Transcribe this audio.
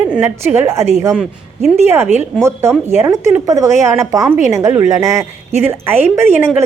நச்சுகள் அதிகம். இந்தியாவில் மொத்தம் 230 வகையான பாம்பு இனங்கள் உள்ளன. இதில் 50 இனங்களுக்கு.